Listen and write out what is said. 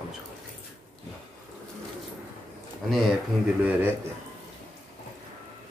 ཨ་ནི་ཕིང་འདི་བླུག་ཡ་རེད་དེ།